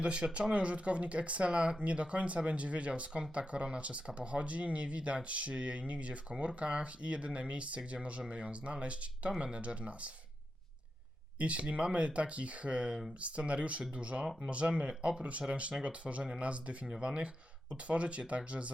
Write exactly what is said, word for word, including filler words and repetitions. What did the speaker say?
Doświadczony użytkownik Excela nie do końca będzie wiedział, skąd ta korona czeska pochodzi, nie widać jej nigdzie w komórkach i jedyne miejsce, gdzie możemy ją znaleźć, to menedżer nazw. Jeśli mamy takich e, scenariuszy dużo, możemy oprócz ręcznego tworzenia nazw zdefiniowanych utworzyć je także z